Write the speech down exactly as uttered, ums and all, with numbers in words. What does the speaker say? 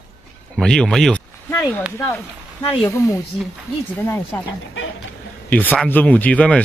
没有没有。那里我知道，那里有个母鸡一直在那里下蛋。有三只母鸡在那。